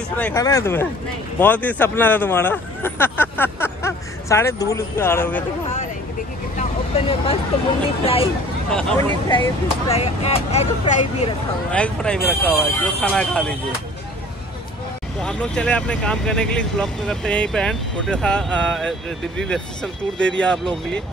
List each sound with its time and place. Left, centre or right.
0.2 s speech: centre
6.5 s vehicle: centre
8.0 s speech: centre
8.7 s speech: centre
9.3 s speech: centre
11.7 s speech: centre
15.2 s speech: centre